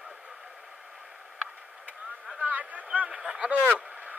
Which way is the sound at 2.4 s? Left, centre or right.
Right.